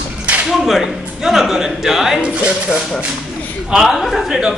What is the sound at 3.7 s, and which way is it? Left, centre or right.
Speech, centre.